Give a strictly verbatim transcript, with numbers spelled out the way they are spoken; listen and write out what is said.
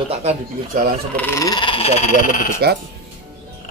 Letakkan di pinggir jalan seperti ini, bisa dilihat lebih dekat.